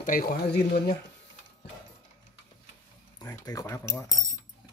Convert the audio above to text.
Tay khóa zin luôn nhá. Đây, tay khóa của nó.